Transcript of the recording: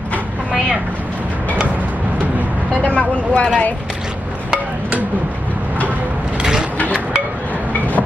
ทำไมอ่ะ เธอจะมาอุนอัวอะไร